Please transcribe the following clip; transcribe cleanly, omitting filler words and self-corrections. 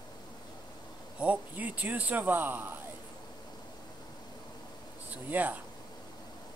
Hope you two survive. So yeah.